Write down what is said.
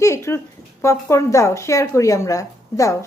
একটু পপকর্ন দাও, শেয়ার করি আমরা, দাও।